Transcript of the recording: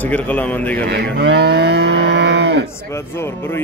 Sigir qilaman deganlarga. Sifat zo'r.